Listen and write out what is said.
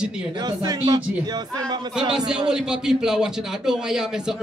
Engineer, not as a DJ. Remember, say a whole heap of people are watching. I don't want you to mess up.